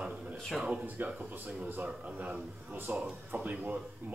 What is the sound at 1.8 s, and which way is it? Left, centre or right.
A man's voice, right.